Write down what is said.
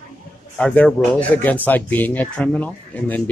Are there rules against like being a criminal and then